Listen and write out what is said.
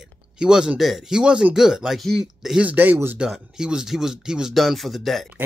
He wasn't dead. He wasn't good. Like his day was done. He was done for the day.